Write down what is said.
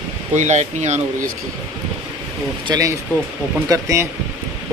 कोई लाइट नहीं ऑन हो रही है इसकी। तो चलें इसको ओपन करते हैं।